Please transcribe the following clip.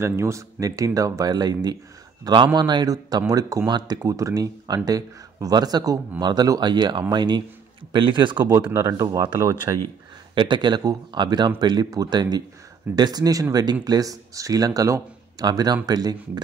News నెట్టింట viral అయింది. రామానాయుడు తమ్ముడి కుమార్తె కూతురిని, అంటే వరుసకు మరదలు అయ్యే అమ్మాయిని పెళ్లి చేసుకోబోతున్నారంటూ వార్తలు వచ్చాయి. ఎట్టకేలకు అభిరామ్ పెళ్లి పూర్తయింది. Destination wedding place శ్రీలంకలో అభిరామ్ పెళ్లి.